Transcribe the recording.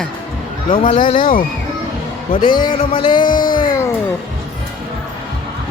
ลงมาเลยเร็ว โมเดลลงมาเร็ว